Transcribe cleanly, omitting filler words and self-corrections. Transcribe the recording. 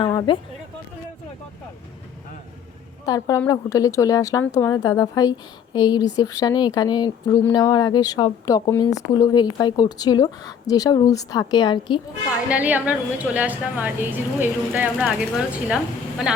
নামাবে। তারপর আমরা হোটেলে চলে আসলাম। তোমাদের দাদাভাই এই রিসেপশানে এখানে রুম নেওয়ার আগে সব ডকুমেন্টসগুলো ভেরিফাই করছিল, যেসব রুলস থাকে আর কি। ফাইনালি আমরা রুমে চলে আসলাম। আর এই যে রুম, এই রুমটায় আমরা আগের বারও ছিলাম, মানে।